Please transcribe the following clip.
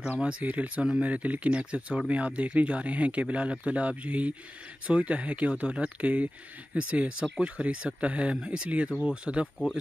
Drama serial सुनो मेरे दिल की नेक्स्ट एपिसोड में आप देखने जा रहे हैं कि बिलाल अब्दुल्ला अब यही सोचता है कि वो दौलत के से सब कुछ ख़रीद सकता है, इसलिए तो वो सदफ़ को।